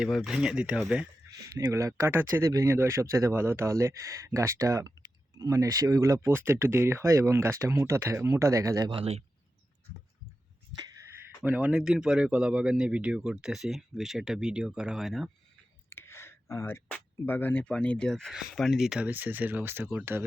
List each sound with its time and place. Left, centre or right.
0.0 s speech: centre
0.3 s speech: centre
1.5 s speech: right
2.1 s speech: right
2.5 s speech: right
11.4 s speech: centre
11.8 s speech: centre
15.9 s a sound: left
17.2 s speech: left; by 19.0 s centre
19.0 s speech: right